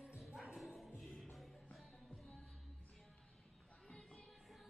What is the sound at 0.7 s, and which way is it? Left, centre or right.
Music, centre.